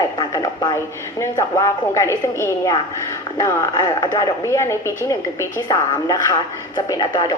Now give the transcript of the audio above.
ตกต่างกันออกไป เนื่องจากว่าโครงการ SME เนี่ย อัตราดอกเบี้ยในปีที่ 1 ถึงปีที่ 3 นะคะ จะเป็นอัตราดอก